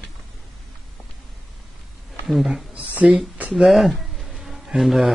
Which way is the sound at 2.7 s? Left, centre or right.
Right.